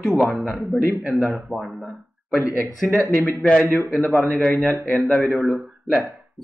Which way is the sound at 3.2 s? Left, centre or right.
Left.